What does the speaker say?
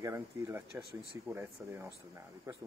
Garantire l'accesso in sicurezza delle nostre navi. Questo